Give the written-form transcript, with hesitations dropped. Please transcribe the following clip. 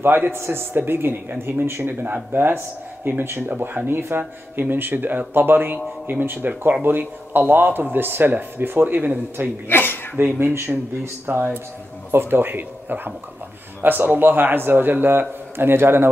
Divided since the beginning, and he mentioned Ibn Abbas, he mentioned Abu Hanifa, he mentioned Tabari, he mentioned Al-Ku'buri. A lot of the Salaf, before even Ibn Taymiyyah, they mentioned these types of Tawheed. يرحمك الله. أسأل الله عز وجل أن يجعلنا.